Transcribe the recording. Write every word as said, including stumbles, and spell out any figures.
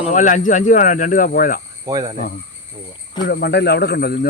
അല്ല, അഞ്ച് അഞ്ച് കാ രണ്ട് കാ പോയതാ. പോയതല്ലേ? ഇവിടെ മണ്ടയിൽ അവിടെ കണ്ടോ?